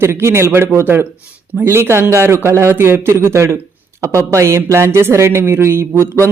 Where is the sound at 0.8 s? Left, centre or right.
Right.